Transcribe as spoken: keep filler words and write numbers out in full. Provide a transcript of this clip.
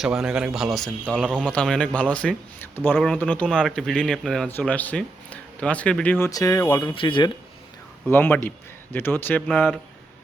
সবাই অনেক অনেক ভালো আছেন। তো আল্লাহর রহমতে আমি অনেক ভালো আছি। তো বরাবর মতো নতুন আর একটা ভিডিও নিয়ে আপনাদের মাঝে চলে আসছি। তো আজকের ভিডিও হচ্ছে ওয়ালটন ফ্রিজের লম্বা ডিপ, যেটা হচ্ছে আপনার।